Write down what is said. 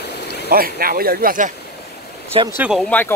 Rồi, nào bây giờ chúng ta sẽ xem sư phụ Michael.